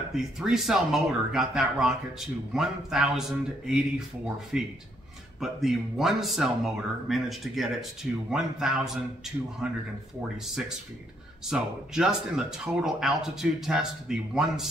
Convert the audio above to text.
The 3-cell motor got that rocket to 1,084 feet, but the 1-cell motor managed to get it to 1,246 feet. So just in the total altitude test, the one